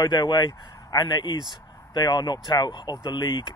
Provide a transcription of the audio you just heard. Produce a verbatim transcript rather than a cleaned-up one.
Their way, and it is they are knocked out of the league.